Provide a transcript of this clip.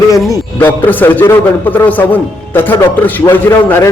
यांनी डॉक्टर सर्जेराव गणपतराव सावंत तथा डॉक्टर शिवाजीराव नारायण.